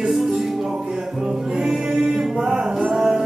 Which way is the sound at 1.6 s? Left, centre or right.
Centre.